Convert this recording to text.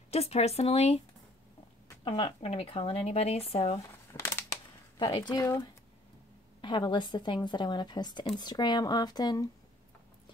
Just personally, I'm not going to be calling anybody, so, but I do have a list of things that I want to post to Instagram often.